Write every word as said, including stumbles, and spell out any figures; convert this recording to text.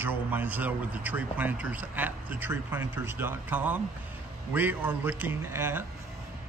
Joel Mizell with the Tree Planters at the tree planters dot com. We are looking at